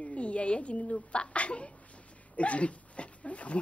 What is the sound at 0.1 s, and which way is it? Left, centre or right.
A woman's voice, left.